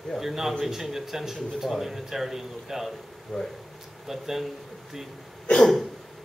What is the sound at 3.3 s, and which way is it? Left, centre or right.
Speech, left.